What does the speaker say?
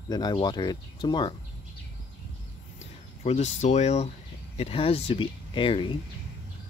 Then I water it tomorrow. For the soil, it has to be airy.